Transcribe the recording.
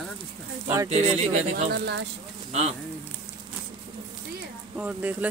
Party wear और तेरे लिए क्या सूट है। दिखाऊं? हाँ। और देख लो।